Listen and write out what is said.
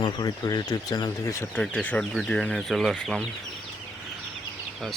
আমার Faridpur YouTube channel থেকে ছোট্ট একটি শর্ট ভিডিও নিয়ে চলে আসলাম।